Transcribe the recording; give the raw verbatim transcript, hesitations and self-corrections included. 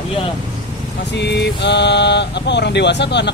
Iya. Masih uh, apa orang dewasa atau anak?